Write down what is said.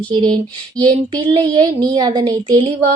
என் பிள்ளையே, நீ அதனை தெளிவாக.